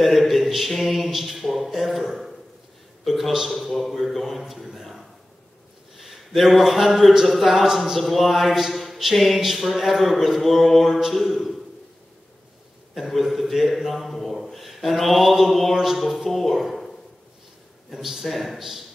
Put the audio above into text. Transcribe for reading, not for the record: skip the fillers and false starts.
That have been changed forever because of what we're going through now. There were hundreds of thousands of lives changed forever with World War II and with the Vietnam War and all the wars before and since.